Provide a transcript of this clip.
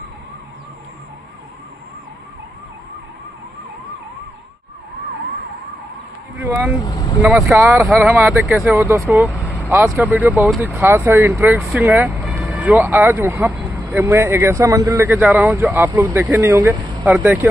Everyone नमस्कार, हर हर महादेव। कैसे हो दोस्तों? आज का वीडियो बहुत ही खास है, इंटरेस्टिंग है। जो आज वहाँ मैं एक ऐसा मंदिर लेके जा रहा हूँ जो आप लोग देखे नहीं होंगे और देखे।